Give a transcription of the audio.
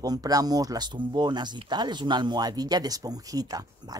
Compramos las tumbonas y tal, es una almohadilla de esponjita, ¿vale?